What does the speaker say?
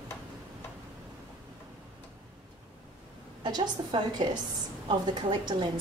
Adjust the focus of the collector lens.